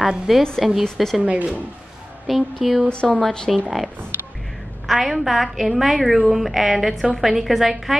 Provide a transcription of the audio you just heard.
Add this and use this in my room. Thank you so much, St. Ives. I am back in my room and it's so funny because I kind